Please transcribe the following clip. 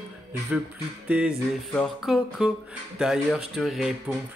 Je veux plus tes efforts, Coco. D'ailleurs, je te réponds.